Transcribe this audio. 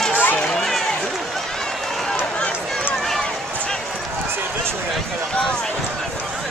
See, eventually I cut out.